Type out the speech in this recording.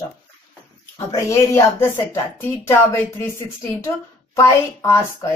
அப்புறம் area of the sector theta by 360 into pi r square.